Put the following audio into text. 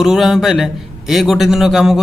ପୂର୍ବରୁ ଆମେ ପାଇଲେ ଏ ଗୋଟେ ଦିନ କାମ।